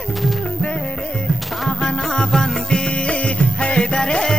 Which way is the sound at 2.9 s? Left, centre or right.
Left.